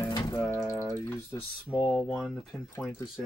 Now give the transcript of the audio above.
And use this small one to pinpoint this